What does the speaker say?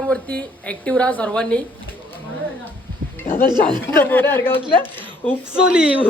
वरती ॲक्टिव्ह राहा सर्वांनी. आता शांत पोऱ्या उपसोली.